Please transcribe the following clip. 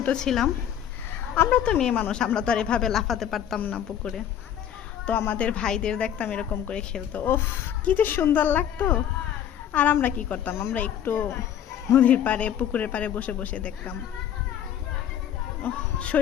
ছিলাম, আমরা তো মেয়ে মানুষ, আমরা তো আর এভাবে লাফাতে পারতাম না পুকুরে। তো আমাদের ভাইদের দেখতাম এরকম করে খেলতো, ওফ কি যে সুন্দর লাগতো। আর আমরা কি করতাম, আমরা একটু নদীর পাড়ে পুকুরের পাড়ে বসে বসে দেখতাম।